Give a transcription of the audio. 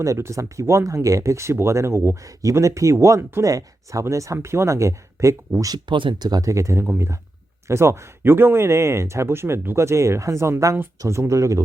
루트 3 P1 한 게 115가 되는 거고 2분의 P1 분의 4분의 3 P1 한 게 150%가 되게 되는 겁니다. 그래서 요 경우에는 잘 보시면 누가 제일 한 선당 전송전력이